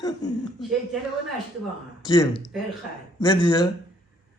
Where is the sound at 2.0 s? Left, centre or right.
Centre.